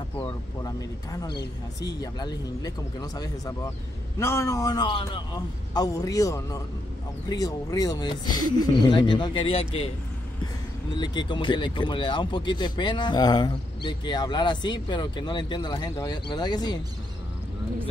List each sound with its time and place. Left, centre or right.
0.2 s a man's voice: centre
11.0 s speech: centre